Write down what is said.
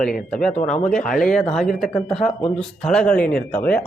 ಏನಿರ್ತವೆ ಅಥವಾ ನಮಗೆ ಹಳೆಯದಾಗಿರ್ತಕ್ಕಂತಹ ಒಂದು ಸ್ಥಳಗಳೇನಿರ್ತವೆ.